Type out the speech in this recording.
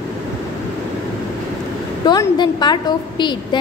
Tone then part of P.